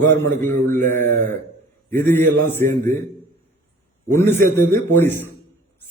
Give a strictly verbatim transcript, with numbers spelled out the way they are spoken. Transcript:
புகார் மனுக்களில் உள்ள எதிரியெல்லாம் சேர்ந்து ஒன்று சேர்த்தது போலீஸ்.